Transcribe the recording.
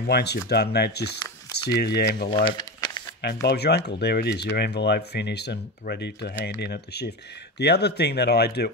Once you've done that, just seal your envelope and Bob's your uncle. There it is, your envelope finished and ready to hand in at the shift. The other thing that I do